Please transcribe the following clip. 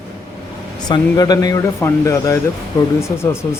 സംഘടനയുടെ ഫണ്ട്, അതായത് പ്രൊഡ്യൂസേഴ്സ്.